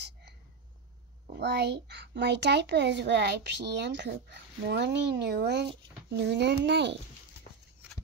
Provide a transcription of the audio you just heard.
Why, my diaper is where I pee and poop morning, noon, and night.